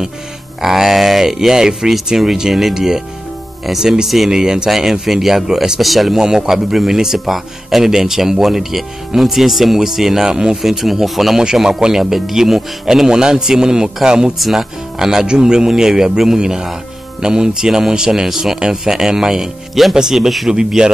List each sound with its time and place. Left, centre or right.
0.6 s a man's voice: centre
6.1 s a man's voice: centre
14.4 s a man's voice: centre